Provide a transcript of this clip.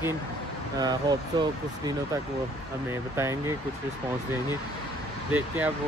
लेकिन hope so कुछ दिनों तक वो हमें बताएंगे, कुछ रिस्पॉन्स देंगे। देखते हैं अब।